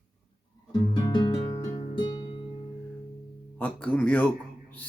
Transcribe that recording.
Hakkım yok.